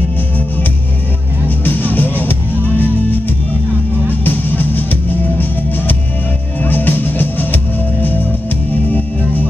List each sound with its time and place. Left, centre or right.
1.6 s music: left
6.6 s music: left